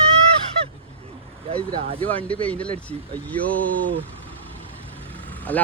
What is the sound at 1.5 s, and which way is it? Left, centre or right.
Speech, centre.